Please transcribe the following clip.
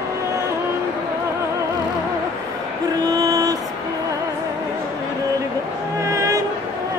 Prospera il vento.